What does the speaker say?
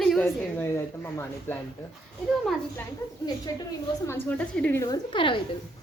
ఇదైతే మా money plant. ఇది మా మనీ ప్లాంట్. చెట్టు నీళ్ళు కోసం మంచిగా ఉంటుంది, చెట్టు నీళ్ళు కోసం ఖరాబ్ అవుతుంది.